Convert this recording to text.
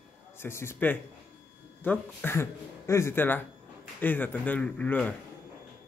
C'est suspect. Donc, eux étaient là et ils attendaient l'heure.